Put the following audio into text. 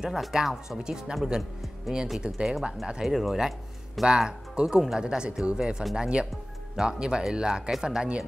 Rất là cao so với chip Snapdragon. Tuy nhiên thì thực tế các bạn đã thấy được rồi đấy. Và cuối cùng là chúng ta sẽ thử về phần đa nhiệm. Đó, như vậy là cái phần đa nhiệm.